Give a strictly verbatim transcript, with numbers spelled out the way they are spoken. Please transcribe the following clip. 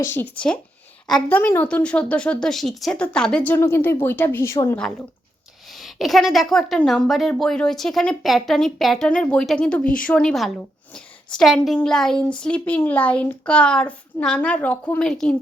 শিখছে, একদমই নতুন সদ্য সদ্য শিখছে, তো তাদের জন্য কিন্তু এই বইটা ভীষণ ভালো। এখানে দেখো একটা নাম্বারের বই রয়েছে, এখানে প্যাটার্ন, এই প্যাটার্নের বইটা কিন্তু ভীষণই ভালো। Standing line, sleeping line, curve, নানা রকমের কিন্তু।